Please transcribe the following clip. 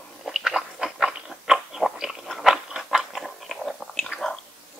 (no speech)